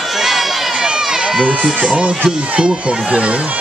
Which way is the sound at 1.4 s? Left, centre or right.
Right.